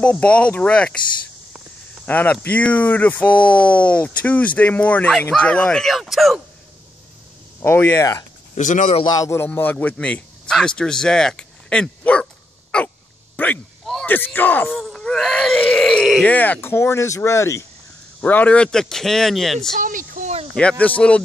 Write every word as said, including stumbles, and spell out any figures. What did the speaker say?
Bald Rex on a beautiful Tuesday morning in July. Video too. Oh yeah, there's another loud little mug with me. It's Mister Zach. And we're out playing disc golf. Ready? Yeah, corn is ready. We're out here at the canyons. You can call me corn. Yep, this little